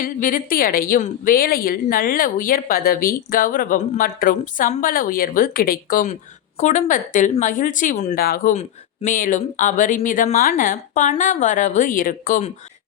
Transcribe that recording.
விருத்தியடையும். வேலையில் நல்ல உயர் பதவி, கௌரவம் மற்றும் சம்பள உயர்வு கிடைக்கும். குடும்பத்தில் மகிழ்ச்சி உண்டாகும். மேலும் அபரிமிதமான பண வரவு இருக்கும்.